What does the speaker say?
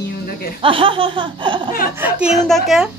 金運だけ。金運だけ。